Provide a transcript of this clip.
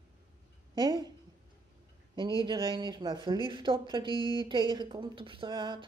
Hè? En iedereen is maar verliefd op dat die hier tegenkomt op straat.